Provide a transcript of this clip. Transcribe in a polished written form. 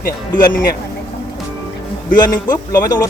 เนี่ยเดือนหนึงเนี่ย เดือนหนึ่งปุ๊บเราไม่ต้องรด